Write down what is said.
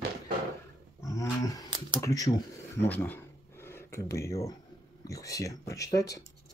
По ключу можно как бы их все прочитать.